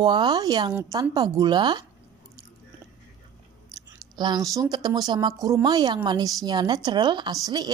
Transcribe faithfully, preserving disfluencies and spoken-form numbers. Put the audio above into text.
Yang tanpa gula. Langsung ketemu sama kurma yang manisnya natural, asli.